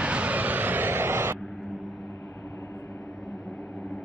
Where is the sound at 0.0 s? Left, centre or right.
Centre.